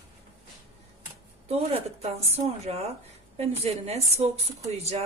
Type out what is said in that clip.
Doğradıktan sonra ben üzerine soğuk su koyacağım.